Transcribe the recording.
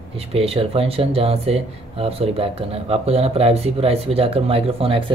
Special function, जहाँ से आप सॉरी बैक करना है, आपको जाना है प्राइवेसी, प्राइवेसी पे जाकर माइक्रोफोन एक्सेस।